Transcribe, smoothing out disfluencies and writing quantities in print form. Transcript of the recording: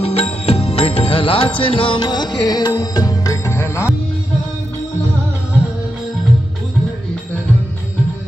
विठ्ठलाचे नाम घेऊ, विठ्ठला. गुलाल उधळीत रंग.